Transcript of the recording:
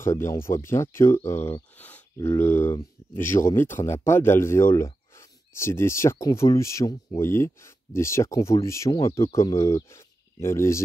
Eh bien, on voit bien que le gyromitre n'a pas d'alvéole. C'est des circonvolutions, vous voyez, des circonvolutions un peu comme les